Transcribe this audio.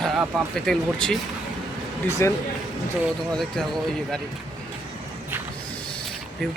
পাম্পে তেল ভরছি, ডিজেল। তো তোমরা দেখতে থাকো এই যে গাড়ি।